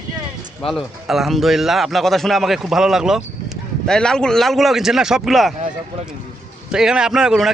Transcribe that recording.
ভালো। আলহামদুলিল্লাহ, আপনার কথা শুনে আমাকে খুব ভালো লাগলো। তাই লালগুলাও কিনছেন না সবগুলা? হ্যাঁ, সবগুলো কিনছি। তো এখানে আপনারা করুন।